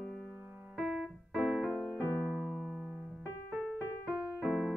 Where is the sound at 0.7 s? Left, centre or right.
Right.